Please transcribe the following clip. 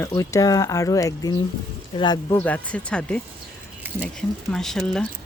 ওইটা আরও একদিন রাখবো গাছে ছাদে। দেখেন মাশাল্লাহ।